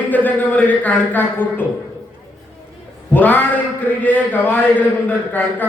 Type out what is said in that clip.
ಜಂಗಮರಿಗೆ ಕಾಣಿಕ ಕೊಟ್ಟು, ಪುರಾಣಿಕರಿಗೆ ಗವಾಯಿಗಳಿಗೆ ಒಂದಷ್ಟು ಕಾಣಿಕ.